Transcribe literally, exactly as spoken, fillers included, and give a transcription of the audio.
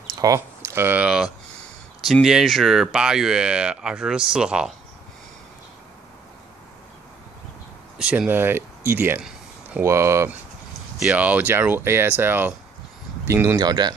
好，呃，今天是八月二十四号，现在一点，我也要加入 A S L 冰桶挑战。